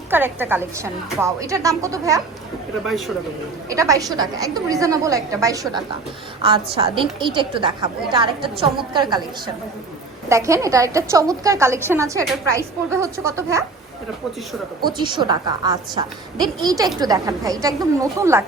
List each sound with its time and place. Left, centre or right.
0.1 s a woman's voice: centre
3.7 s a woman's voice: centre
10.2 s a woman's voice: centre
12.2 s a woman's voice: centre
14.8 s a woman's voice: centre